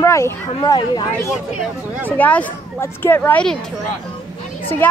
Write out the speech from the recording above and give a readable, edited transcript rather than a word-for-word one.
I'm ready, guys. So guys, let's get right into it. So guys,